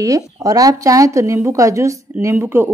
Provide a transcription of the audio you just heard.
और आप चाहें तो नींबू का जूस नींबू के।